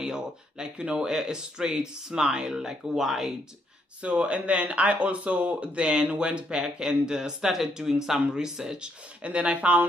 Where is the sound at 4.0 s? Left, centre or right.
Right.